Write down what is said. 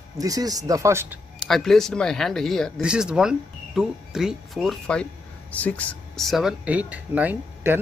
This is the first. I placed my hand here. This is 1, 2, 3, 4, 5, 6, 7, 8, 9, 10.